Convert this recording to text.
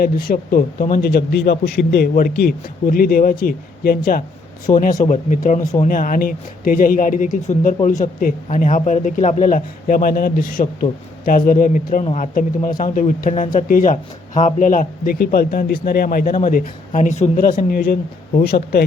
दिसू शकतो तो म्हणजे जगदीश बापू शिंदे वडकी उर्ली देवाची यांच्या सोन्यासोबत. मित्रांनो, सोन्या आणि तेजा ही गाडी देखील सुंदर पळू शकते आणि हा पर्याय देखील आपल्याला या मैदानात दिसू शकतो. त्याचबरोबर मित्रांनो, आता मी तुम्हाला सांगतो, विठ्ठलांचा तेजा हा आपल्याला देखील पळताना दिसणार या मैदानामध्ये आणि सुंदर असं नियोजन होऊ शकतं.